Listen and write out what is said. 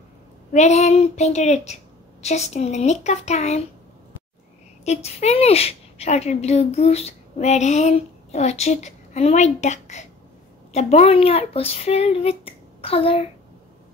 Red Hen painted it just in the nick of time. "It's finished!" shouted Blue Goose, Red Hen, Yellow Chick, and White Duck. The barnyard was filled with color.